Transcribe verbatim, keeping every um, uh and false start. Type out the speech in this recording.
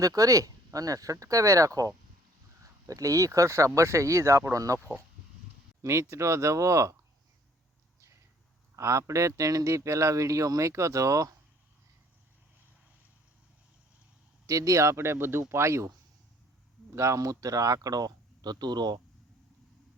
કરી અને છટકાવી રાખો એટલે એ ખર્ચા બસે, એ જ આપણો નફો. મિત્રો જુઓ, આપણે ત્રણ દી પહેલાં વિડીયો મૂક્યો હતો, તે દી આપણે બધું પાયું, ગામૂત્ર, આકડો, ધતુરો.